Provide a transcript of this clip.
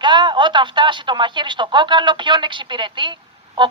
Όταν φτάσει το μαχαίρι στο κόκαλο, ποιον εξυπηρετεί; Ο